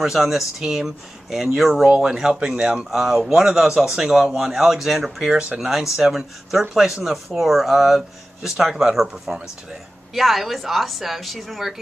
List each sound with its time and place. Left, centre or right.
0.0 s speech: centre; by 2.9 s right
2.9 s speech: centre
5.2 s speech: centre
5.6 s a woman's voice: centre
10.1 s a woman's voice: centre